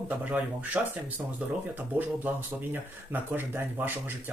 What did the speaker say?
Та бажаю вам щастя, міцного здоров'я та Божого благословіння на кожен день вашого життя.